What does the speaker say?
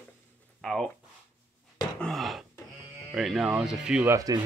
out. Right now, there's a few left in